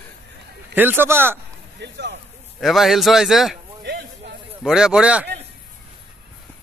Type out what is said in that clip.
হিলছৰ পৰা। এইবাৰ হিলছৰ আহিছে। বঢ়িয়া, বঢ়িয়া।